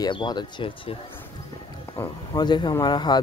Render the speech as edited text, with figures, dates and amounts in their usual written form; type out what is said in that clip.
है बहुत अच्छी अच्छी। और जैसे हमारा हाथ।